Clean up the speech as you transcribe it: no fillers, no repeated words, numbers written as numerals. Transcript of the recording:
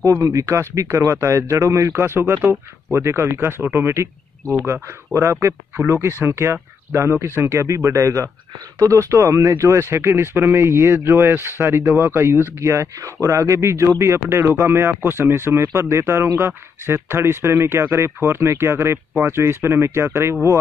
को विकास भी करवाता है। जड़ों में विकास होगा तो पौधे का विकास ऑटोमेटिक होगा और आपके फूलों की संख्या, दानों की संख्या भी बढ़ाएगा। तो दोस्तों हमने जो है सेकंड स्प्रे में ये जो है सारी दवा का यूज़ किया है और आगे भी जो भी अपडेट होगा मैं आपको समय समय पर देता रहूँगा। थर्ड स्प्रे में क्या करें, फोर्थ में क्या करें, पांचवें स्प्रे में क्या करें, वो।